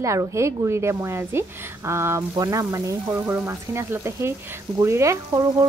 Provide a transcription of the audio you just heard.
আৰু সেই গুড়িৰে মই আজি বনাম, মানে সৰু সৰু মাছখিনি। আচলতে সেই গুড়িৰে সৰু সৰু।